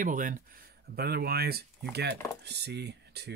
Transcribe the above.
Cable then, but otherwise you get C2.